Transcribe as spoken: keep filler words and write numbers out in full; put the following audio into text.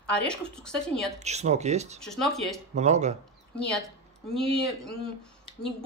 А орешков тут, кстати, нет. Чеснок есть? Чеснок есть. Много? Нет. Не, не.